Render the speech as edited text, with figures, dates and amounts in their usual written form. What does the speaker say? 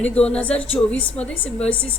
आणि 2024मध्ये सिम्बायोसिस.